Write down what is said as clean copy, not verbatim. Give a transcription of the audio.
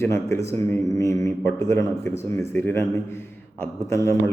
నాకు తెలుసు, మీ మీ మీ పట్టుదల నాకు తెలుసు. మీ శరీరాన్ని అద్భుతంగా మళ్ళీ.